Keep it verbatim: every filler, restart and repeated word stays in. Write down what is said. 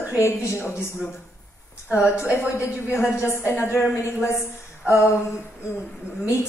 Create vision of this group. Uh, to avoid that you will have just another meaningless um, meeting.